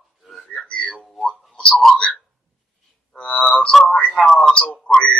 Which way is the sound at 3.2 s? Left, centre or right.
Left.